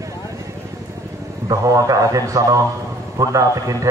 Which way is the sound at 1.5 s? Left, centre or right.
Right.